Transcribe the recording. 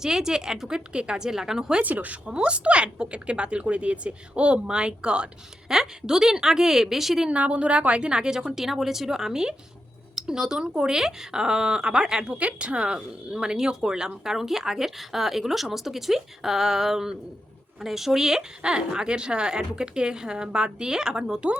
যে যে অ্যাডভোকেটকে কাজে লাগানো হয়েছিল সমস্ত অ্যাডভোকেটকে বাতিল করে দিয়েছে। ও মাই গড! হ্যাঁ, দুদিন আগে, বেশি দিন না বন্ধুরা, কয়েকদিন আগে যখন টিনা বলেছিল আমি নতুন করে আবার অ্যাডভোকেট মানে নিয়োগ করলাম, কারণ কি আগের এগুলো সমস্ত কিছুই মানে সরিয়ে, হ্যাঁ, আগের অ্যাডভোকেটকে বাদ দিয়ে আবার নতুন।